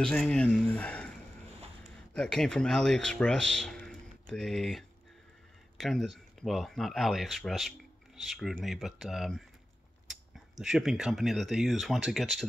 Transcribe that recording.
Using, and that came from AliExpress. They kind of, well, not AliExpress screwed me, but the shipping company that they use, once it gets to